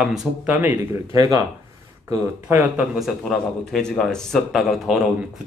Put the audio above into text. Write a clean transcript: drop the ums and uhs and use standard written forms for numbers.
속담에 이르기를 개가 그 토였던 것에 돌아가고 돼지가 씻었다가 더러운